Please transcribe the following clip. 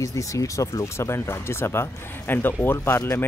The seats of Lok Sabha and Rajya Sabha, and the overall parliament.